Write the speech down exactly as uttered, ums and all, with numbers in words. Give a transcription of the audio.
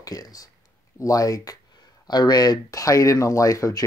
Is. Like, I read Titan, A Life of J.